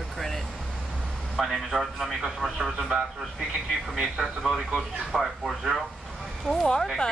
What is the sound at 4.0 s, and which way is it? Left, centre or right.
A man's voice, centre.